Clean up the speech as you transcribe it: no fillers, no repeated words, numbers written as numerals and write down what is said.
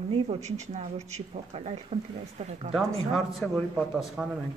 Ոչինչ հնարավոր չի փոխել, այլ խնդիրը այստեղ է կարծես։ Դա մի հարց է, որի պատասխանը մենք